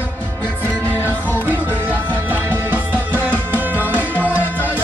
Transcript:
נצא מהחורים ביחד להסתתר. תרימו את.